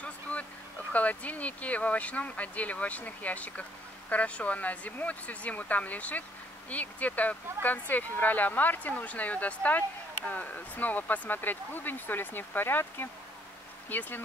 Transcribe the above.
Чувствует в холодильнике, в овощном отделе, в овощных ящиках. Хорошо она зимует, всю зиму там лежит. И где-то в конце февраля-марте нужно ее достать, снова посмотреть клубень, все ли с ней в порядке. Если